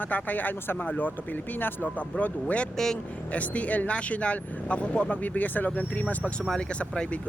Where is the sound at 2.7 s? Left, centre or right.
Centre.